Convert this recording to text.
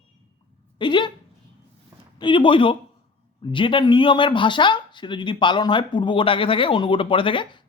এই যে বৈধ, যেটা নিয়মের ভাষা সেটা যদি পালন হয়, পূর্বগোটা আগে থাকে, অনুগোটা পরে থাকে।